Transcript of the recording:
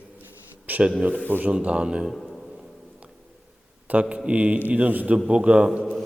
przedmiot pożądany. Tak i idąc do Boga,